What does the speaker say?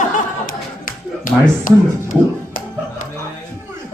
말씀 듣고.